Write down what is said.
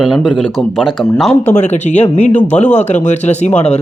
நண்பர்களுக்கும் வணக்கம். நாம் தமிழர் கட்சியை மீண்டும் வலுவாக்குற முயற்சியில் சீமானவர்கள்.